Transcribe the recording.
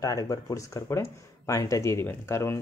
আরেকবার পরিষ্কার করে পানিটা দিয়ে দিবেন, কারণ।